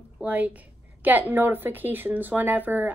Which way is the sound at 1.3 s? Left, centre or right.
Right.